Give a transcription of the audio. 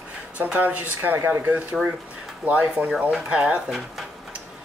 Sometimes you just kind of got to go through life on your own path and